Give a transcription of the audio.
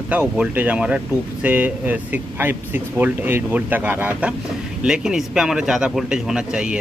था, वो वोल्टेज हमारा 2 से 6, 5, 6 वोल्ट 8 वोल्ट तक आ रहा था, लेकिन इस पर हमारा ज़्यादा वोल्टेज होना चाहिए।